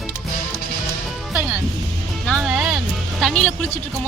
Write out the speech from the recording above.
பாருங்க, நாங்க தண்ணியில குளிச்சுட்டு இருக்கோம்.